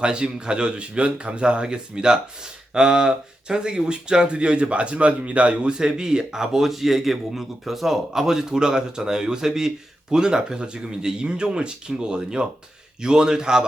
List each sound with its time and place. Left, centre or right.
0.0 s speech: right
5.7 s a man's voice: centre